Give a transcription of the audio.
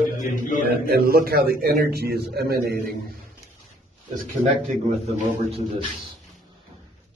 And look how the energy is emanating, is connecting with them over to this.